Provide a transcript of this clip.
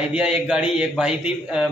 दिया। एक गाड़ी एक भाई थी।